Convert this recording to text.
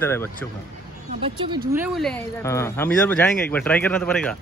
इधर है बच्चों का। हाँ, बच्चों के झूले वूले हैं इधर। हाँ, हम इधर पे जाएंगे एक बार, ट्राई करना तो पड़ेगा।